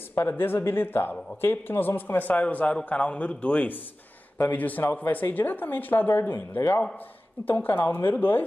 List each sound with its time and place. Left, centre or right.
0.1 s a man's voice: left